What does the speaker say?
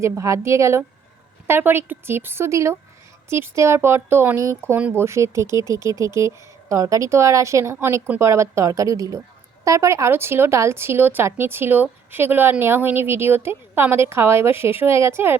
যে ভাত দিয়ে গেল, তারপর একটু চিপসও দিল। চিপস দেওয়ার পর তো অনেকক্ষণ বসে থেকে থেকে থেকে তরকারি তো আর আসে না, অনেকক্ষণ পর আবার তরকারিও দিল। তারপরে আরও ছিল, ডাল ছিল, চাটনি ছিল, সেগুলো আর নেওয়া হয়নি ভিডিওতে। তো আমাদের খাওয়া এবার শেষ হয়ে গেছে। আর।